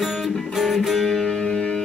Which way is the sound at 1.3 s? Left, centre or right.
Centre.